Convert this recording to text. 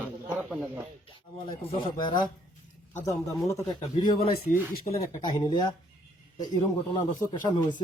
খারাপ পান না। আসসালামু আলাইকুম দর্শক ভাইরা, আজ আমরা মূলত একটা ভিডিও বানাইছি স্কুলের একটা কাহিনী লিয়া। তো এরকম ঘটনা আমরা চোখের সামনে হয়েছে।